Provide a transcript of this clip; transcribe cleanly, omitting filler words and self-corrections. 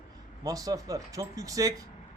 Masraflar çok yüksek.